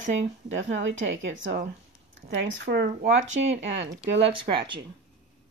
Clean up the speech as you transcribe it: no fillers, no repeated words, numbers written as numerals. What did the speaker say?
Definitely take it. So thanks for watching and good luck scratching.